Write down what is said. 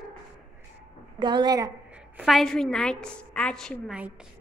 Galera, Five Nights at Mike.